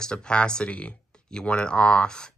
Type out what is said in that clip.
Opacity, you want it off.